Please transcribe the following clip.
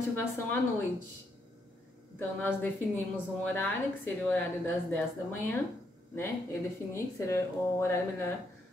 Ativação à noite. Então, nós definimos um horário, que seria o horário das 10 da manhã, né? Eu defini que seria o horário melhor.